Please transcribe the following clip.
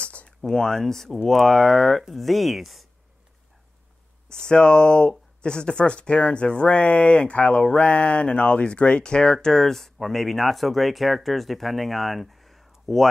Ones were these. So this is the first appearance of Rey and Kylo Ren and all these great characters, or maybe not so great characters, depending on what